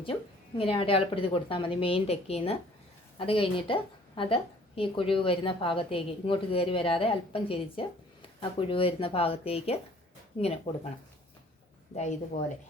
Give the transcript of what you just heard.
ഇങ്ങനെ അടയാളപ്പെടുത്തി കൊടുത്താൽ മതി മെയിൻ തെക്കിന്ന്. അത് കഴിഞ്ഞിട്ട് അത് ഈ കുഴിവ് വരുന്ന ഭാഗത്തേക്ക് ഇങ്ങോട്ട് കയറി വരാതെ അല്പം ചെരിച്ച് ആ കുഴിവ് വരുന്ന ഭാഗത്തേക്ക് ഇങ്ങനെ കൊടുക്കണം. ഇതാ ഇതുപോലെ.